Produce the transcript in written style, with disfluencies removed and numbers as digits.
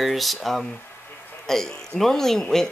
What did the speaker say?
Normally,